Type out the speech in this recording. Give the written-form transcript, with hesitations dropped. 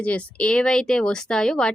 ఏవైతే వస్తాయో వాటి.